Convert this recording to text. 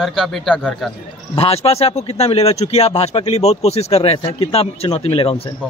घर का बेटा घर का नेता। भाजपा से आपको कितना मिलेगा? चूंकि आप भाजपा के लिए बहुत कोशिश कर रहे थे, कितना चुनौती मिलेगा उनसे?